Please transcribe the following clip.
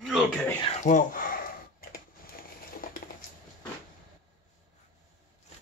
Okay, well.